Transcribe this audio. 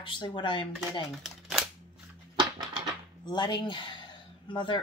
Actually, what I am getting. Letting Mother